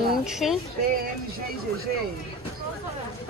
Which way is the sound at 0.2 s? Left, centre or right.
Centre.